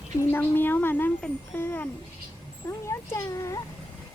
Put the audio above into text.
มีน้องเมียวมานั่งเป็นเพื่อน น้องเมียวจ๋า